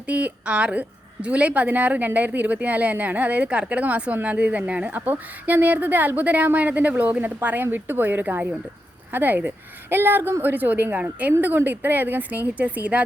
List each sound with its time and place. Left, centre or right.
0.1 s a woman's voice: centre